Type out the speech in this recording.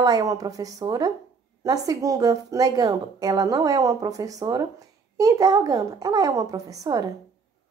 Ela é uma professora. Na segunda, negando, ela não é uma professora. E interrogando, ela é uma professora?